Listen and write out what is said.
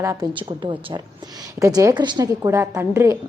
పెంచుకుంటూ వచ్చారు. ఇక జయకృష్ణకి కూడా తండ్రి